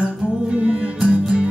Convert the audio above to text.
Own.